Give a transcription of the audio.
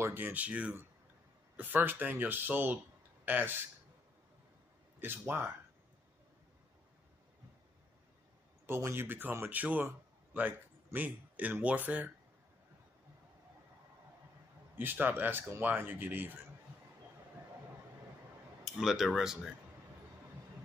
Against you, the first thing your soul asks is why. But when you become mature, like me in warfare, you stop asking why and you get even. I'm gonna let that resonate.